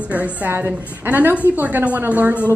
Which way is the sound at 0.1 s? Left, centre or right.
Right.